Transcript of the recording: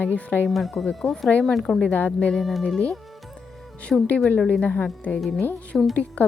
Fry ಮಾಡ್ಕೋಬೇಕು. Fry ಮಾಡ್ಕೊಂಡಿದ್ದಾದಮೇಲೆ ನಾನಿಲ್ಲಿ ಶುಂಠಿ ಬೆಳ್ಳುಳ್ಳಿನ ಹಾಕ್ತಾಯಿದ್ದೀನಿ. ಶುಂಠಿ.